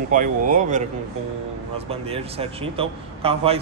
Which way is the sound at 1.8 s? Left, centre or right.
Centre.